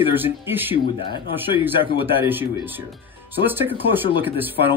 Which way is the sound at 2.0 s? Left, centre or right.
Centre.